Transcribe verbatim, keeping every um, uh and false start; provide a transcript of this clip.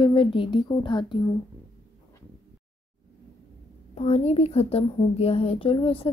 फिर मैं दीदी को उठाती हूँ। पानी भी ख़त्म हो गया है, चलो ऐसा।